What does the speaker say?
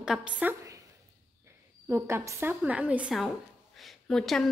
Cặp sóc. Một cặp sóc mã 16, 100.